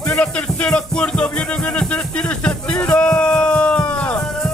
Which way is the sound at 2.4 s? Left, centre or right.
Centre.